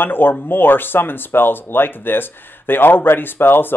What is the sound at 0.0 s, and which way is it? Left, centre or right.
Speech, left.